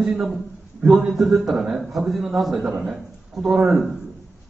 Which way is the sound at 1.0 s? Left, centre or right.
Centre.